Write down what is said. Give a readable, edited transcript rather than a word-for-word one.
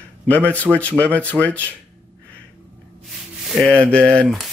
Limit switch, limit switch, and then